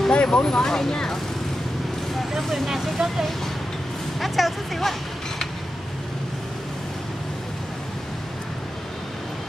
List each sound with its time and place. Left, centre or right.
0.1 s speech: left
2.1 s speech: centre